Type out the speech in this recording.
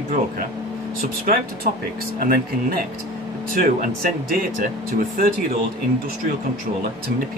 Broker, subscribe to topics, and then connect to and send data to a 30-year-old industrial controller to manipulate.